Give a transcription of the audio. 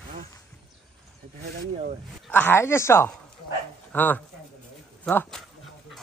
还在烧，啊，走。